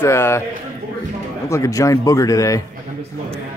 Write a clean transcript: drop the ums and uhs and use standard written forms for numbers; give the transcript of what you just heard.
Look like a giant booger today.